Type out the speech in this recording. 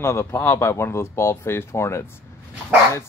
On the paw by one of those bald-faced hornets. And it's